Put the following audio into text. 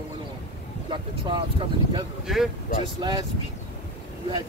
Going on. You got the tribes coming together. Yeah. Just last week, you had